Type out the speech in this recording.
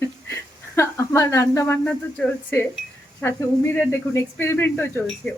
আমার রান্না বান্না তো চলছে, সাথে উমিরের দেখুন এক্সপেরিমেন্টও চলছে।